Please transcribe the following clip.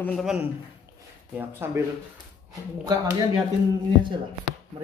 Teman-teman, ya aku sambil buka kalian liatin ini aja lah.